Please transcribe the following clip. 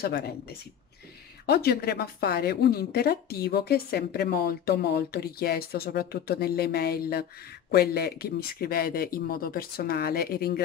Parentesi. Oggi andremo a fare un interattivo che è sempre molto molto richiesto, soprattutto nelle mail, quelle che mi scrivete in modo personale, e ringrazio.